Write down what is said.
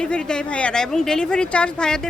Delivery দেয় ভাইয়ারা এবং ডেলিভারি চার্জ ভাইয়াদের।